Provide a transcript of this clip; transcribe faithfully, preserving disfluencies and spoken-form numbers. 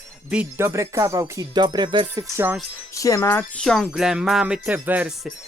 Beat, dobre kawałki, dobre wersy wciąż. Siema, ciągle mamy te wersy.